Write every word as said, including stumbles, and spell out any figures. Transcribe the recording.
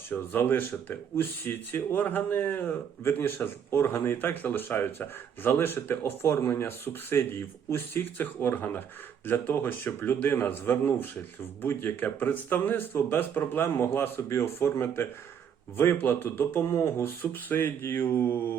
Що залишити усі ці органи, вірніше, органи і так залишаються, залишити оформлення субсидій в усіх цих органах для того, щоб людина, звернувшись в будь-яке представництво, без проблем могла собі оформити виплату, допомогу, субсидію.